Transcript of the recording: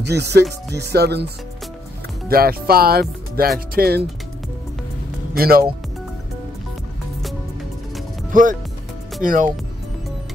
G6, G7s, -5, -10, you know, put, you know,